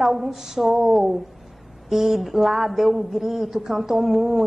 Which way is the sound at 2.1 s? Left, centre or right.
Centre.